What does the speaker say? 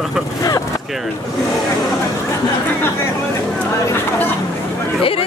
Karen. It